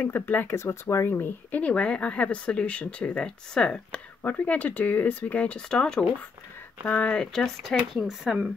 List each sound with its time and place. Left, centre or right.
0.0 s speech: left
0.6 s speech: left
1.1 s speech: left
1.6 s speech: centre
6.8 s speech: left
7.3 s speech: centre